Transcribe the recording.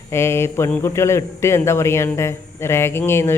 പെൺകുട്ടികളെ ഇട്ട് എന്താ പറയണ്ടേ, റാഗിങ് ചെയ്യുന്ന.